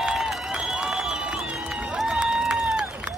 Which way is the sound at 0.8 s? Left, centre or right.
Centre.